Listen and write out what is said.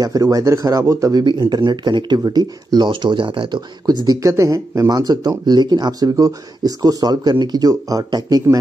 या फिर वेदर ख़राब हो तभी भी internet connectivity lost हो जाता है। तो कुछ दिक्कतें हैं मैं मान सकता हूँ, लेकिन आप सभी को इसको सॉल्व करने की जो टेक्निक।